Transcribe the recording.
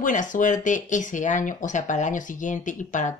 Buena suerte ese año, o sea, para el año siguiente y para